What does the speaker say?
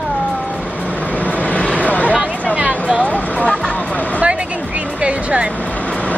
Pangit ang angle. Parang naging green kayo dyan.